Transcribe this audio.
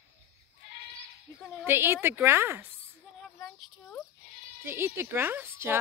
They eat the grass. You gonna have lunch too? They eat the grass, Jack.